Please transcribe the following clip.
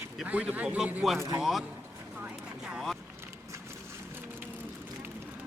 เดี๋ยวปุ้ยเดี๋ยวผมรบกวนขอ